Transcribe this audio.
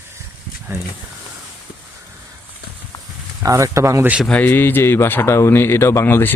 আর একটা বাংলাদেশি ভাই, এই যে এই বাসাটা উনি, এটাও বাংলাদেশি।